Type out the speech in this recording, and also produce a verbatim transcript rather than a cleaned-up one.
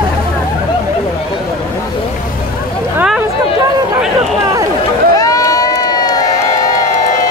Ah, was kommt da denn noch? Guck mal.